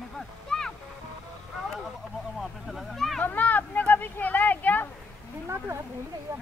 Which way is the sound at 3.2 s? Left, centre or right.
Left.